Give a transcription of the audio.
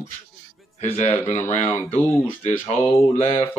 His ass been around dudes this whole last